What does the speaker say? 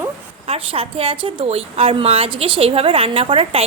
আর সাথে আছে দই। আর মা আজকে সেইভাবে রান্না করার টাইম।